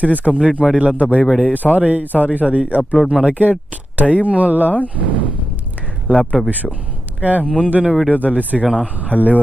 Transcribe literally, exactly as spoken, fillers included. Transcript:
Series complete ಮಾಡಿಲ್ಲ ಅಂತ ಬೈಬೇಡಿ. ಸಾರಿ, ಸಾರಿ, ಸಾರಿ. Upload ಮಾಡೋಕ್ಕೆ ಟೈಮ್ ಅಲ್ಲ, laptop issue. Okay, ಮುಂದಿನ ವೀಡಿಯೋದಲ್ಲಿ ಸಿಗೋಣ. ಅಲ್ಲಿ.